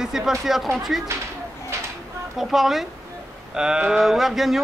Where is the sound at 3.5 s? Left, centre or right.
Centre.